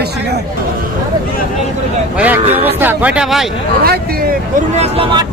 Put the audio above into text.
ভাইয়া কি অবস্থা, কয়টা ভাই? গরু নিয়ে আসলাম।